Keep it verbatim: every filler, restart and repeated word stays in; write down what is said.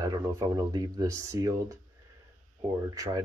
I don't know if I want to leave this sealed or try.